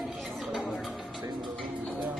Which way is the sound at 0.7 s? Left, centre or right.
Centre.